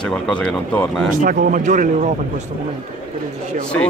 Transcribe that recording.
C'è qualcosa che non torna. L'ostacolo maggiore è l'Europa in questo momento. Sì.